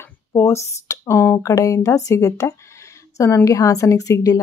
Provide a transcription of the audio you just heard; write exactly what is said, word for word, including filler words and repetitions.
Post ಕಡೆಯಿಂದ ಸಿಗುತ್ತೆ. So ನನಗೆ ಹಾಸನಿಗೆ ಸಿಗಲಿಲ್ಲ.